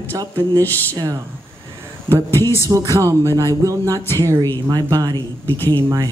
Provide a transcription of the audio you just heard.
Up in this shell. But peace will come and I will not tarry. My body became my